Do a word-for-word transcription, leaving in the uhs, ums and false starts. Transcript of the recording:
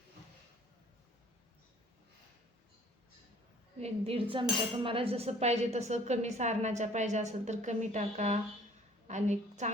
एक दीड चमचा, तुम्हाला जसं पाहिजे तसं, कमी सारणाच्या पाहिजे असेल तर कमी टाका आणि चांग.